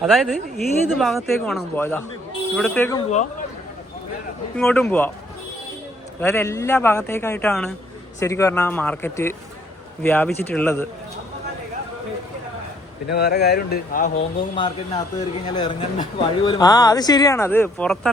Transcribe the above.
അതായത് ഏത് ഭാഗത്തേക്ക് വേണമെങ്കിൽ പോവാം. ഇതാ ഇവിടത്തേക്കും പോവാം, ഇങ്ങോട്ടും പോവാം. അതായത് എല്ലാ ഭാഗത്തേക്കായിട്ടാണ് ശരിക്കും പറഞ്ഞാൽ മാർക്കറ്റ് വ്യാപിച്ചിട്ടുള്ളത്. പിന്നെ വേറെ കാര്യമുണ്ട്, ആ ഹോങ്കോങ് മാർക്കറ്റിനകത്ത് കയറി കഴിഞ്ഞാൽ ഇറങ്ങേണ്ട വഴി പോലും. ആ, അത് ശരിയാണ്. അത്.